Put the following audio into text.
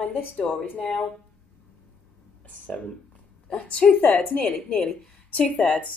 This door is now Seventh. 2/3, nearly 2/3.